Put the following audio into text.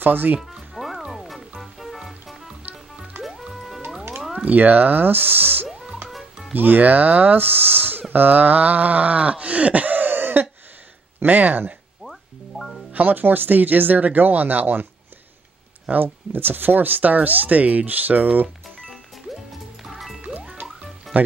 Fuzzy. Yes. Yes. Ah. Man. How much more stage is there to go on that one? Well, it's a 4-star stage, so I